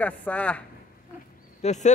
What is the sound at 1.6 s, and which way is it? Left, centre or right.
Speech, left.